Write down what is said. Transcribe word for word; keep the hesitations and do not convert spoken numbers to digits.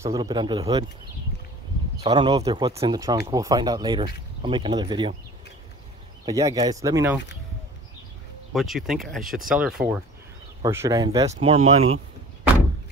A little bit under the hood. So I don't know if they're what's in the trunk. We'll find out later. I'll make another video. But yeah, guys, let me know what you think I should sell her for. Or should I invest more money?